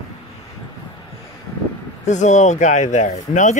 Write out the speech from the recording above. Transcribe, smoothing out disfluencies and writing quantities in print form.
There's a little guy there. Nugget.